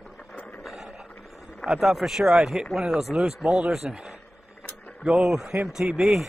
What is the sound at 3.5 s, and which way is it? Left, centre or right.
Speech, centre.